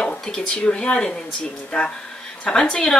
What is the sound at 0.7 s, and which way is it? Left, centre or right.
Speech, centre.